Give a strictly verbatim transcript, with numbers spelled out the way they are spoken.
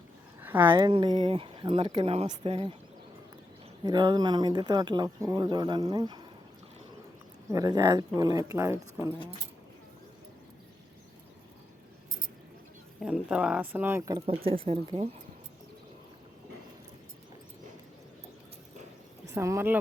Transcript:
Hi అండి, అందరికీ నమస్తే. ఈరోజు మన మిద్దె తోటలో పువ్వులు చూడండి. విరజాజి పూలు ఎట్లా విరుచుకున్నాయి, ఎంత వాసన ఇక్కడికి వచ్చేసరికి. సమ్మర్లో.